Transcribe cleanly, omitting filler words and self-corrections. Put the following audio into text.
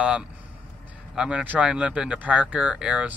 I'm going to try and limp into Parker, Arizona.